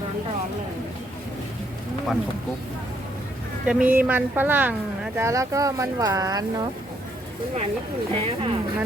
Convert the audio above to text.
ร้อนๆเลย ควันกุ๊บ จะมีมันฝรั่งนะจ๊ะแล้วก็มันหวานเนาะ มันหวานญี่ปุ่นแท้ค่ะ มัน